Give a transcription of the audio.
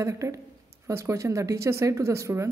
Selected. First question, the teacher said to the students.